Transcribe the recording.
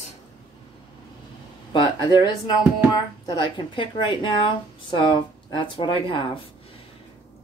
But there is no more that I can pick right now, so that's what I have.